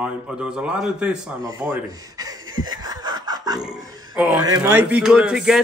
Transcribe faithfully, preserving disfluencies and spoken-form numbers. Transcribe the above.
I'm, there's a lot of this I'm avoiding. Oh, it might be good to get.